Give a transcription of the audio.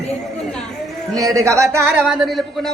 నేటి అవతారమందు నిలుపుకున్న.